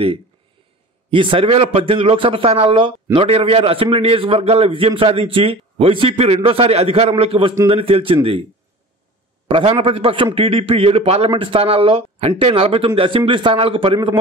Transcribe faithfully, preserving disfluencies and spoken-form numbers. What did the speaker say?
ఈ సర్వేలో పద్దెనిమిది లోక్సభ స్థానాల్లో నూట ఇరవై ఆరు అసెంబ్లీ నియోజకవర్గాల్లో విజయం సాధించి వైసీపీ రెండోసారి అధికారంలోకి వస్తుందని తేల్చింది. ప్రధాన ప్రతిపక్షం టీడీపీ ఏడు పార్లమెంటు స్థానాల్లో అంటే నలభై తొమ్మిది అసెంబ్లీ స్థానాలకు పరిమితం.